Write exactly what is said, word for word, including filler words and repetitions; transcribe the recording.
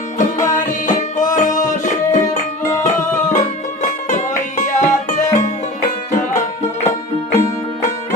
তোমারই পরশে মন হইয়াছে উচাটন।